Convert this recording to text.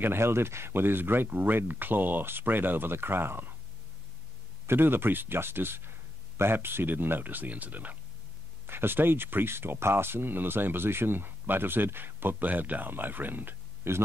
Held it with his great red claw spread over the crown. To do the priest justice, perhaps he didn't notice the incident. A stage priest or parson in the same position might have said, "Put the hat down, my friend. Is